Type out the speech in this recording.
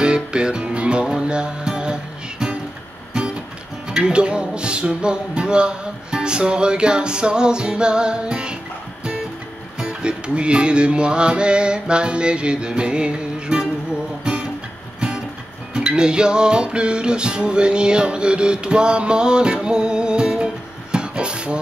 Perdu mon âge, nu dans ce monde noir, sans regard, sans image, dépouillé de moi-même, allégé de mes jours, n'ayant plus de souvenirs que de toi, mon amour. Au fond.